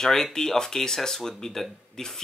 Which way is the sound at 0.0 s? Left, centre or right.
Centre.